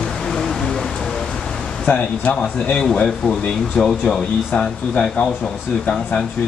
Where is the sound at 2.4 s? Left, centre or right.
Centre.